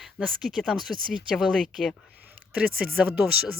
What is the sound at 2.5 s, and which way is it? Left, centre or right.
Speech, right.